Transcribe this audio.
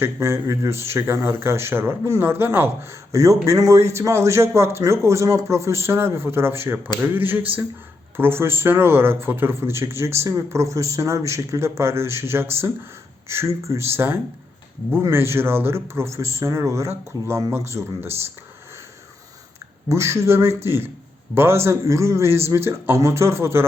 Çekme videosu çeken arkadaşlar var. Bunlardan al. Yok, benim o eğitimi alacak vaktim yok. O zaman profesyonel bir fotoğrafçıya para vereceksin. Profesyonel olarak fotoğrafını çekeceksin ve profesyonel bir şekilde paylaşacaksın. Çünkü sen bu mecraları profesyonel olarak kullanmak zorundasın. Bu şu demek değil. Bazen ürün ve hizmetin amatör fotoğraf